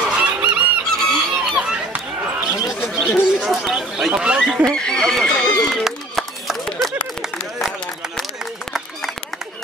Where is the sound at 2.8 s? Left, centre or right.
Left.